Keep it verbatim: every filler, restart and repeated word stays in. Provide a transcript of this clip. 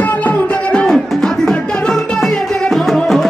కాలం జగను, అతి దగ్గరుందయ్య జగను.